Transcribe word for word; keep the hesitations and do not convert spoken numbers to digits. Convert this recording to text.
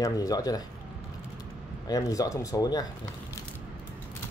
Em nhìn rõ chưa này? Anh em nhìn rõ thông số nhá.